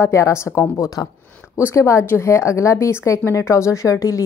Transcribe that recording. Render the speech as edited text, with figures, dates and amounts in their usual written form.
प्यारा सा कॉम्बो था। उसके बाद जो है अगला भी इसका एक मैंने ट्राउज़र शर्ट ही ली।